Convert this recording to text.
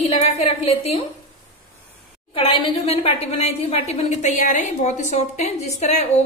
घी लगा के रख लेती हूँ। कढ़ाई में जो मैंने बाटी बनाई थी, बाटी बन के तैयार है। बहुत ही सॉफ्ट है। जिस तरह।